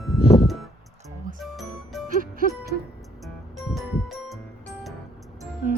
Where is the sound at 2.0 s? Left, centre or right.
Right.